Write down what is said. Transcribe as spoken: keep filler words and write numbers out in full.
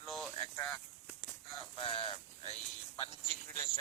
হলো একটা এই বাণিজ্যিক রিলেশন।